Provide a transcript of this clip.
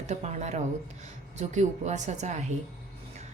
पाहणार आहोत, जो की उपवासाचा आहे.